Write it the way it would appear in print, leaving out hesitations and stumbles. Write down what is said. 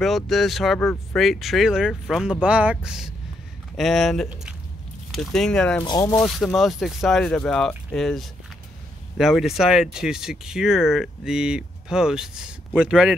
Built this Harbor Freight trailer from the box, and the thing that I'm almost the most excited about is that we decided to secure the posts with threaded.